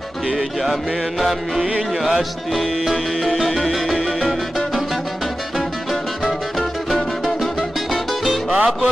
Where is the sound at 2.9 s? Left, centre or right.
Centre.